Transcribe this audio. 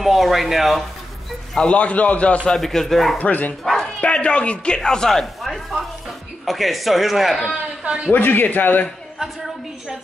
Mall right now. I locked the dogs outside because they're in prison. Bad doggies, get outside. Why is Fox? Okay, so here's what happened. What'd you get, Tyler? A Turtle Beach.